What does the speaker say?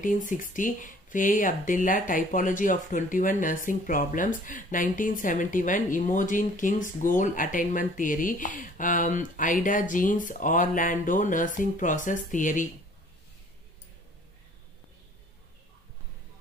1960, Faye Abdullah, Typology of 21 Nursing Problems. 1971, Imogene King's Goal Attainment Theory. Ida Jeans Orlando Nursing Process Theory.